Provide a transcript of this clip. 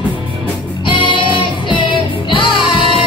8, 2, 9.